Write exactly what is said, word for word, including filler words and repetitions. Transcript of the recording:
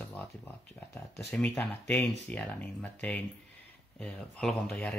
Vaativaa työtä. Että se, mitä mä tein siellä, niin mä tein valvontajärjestelmää.